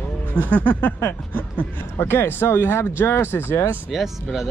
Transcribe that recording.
Okay, so you have jerseys, yes? Yes, brother.